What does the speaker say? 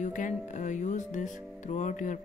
You can use this throughout your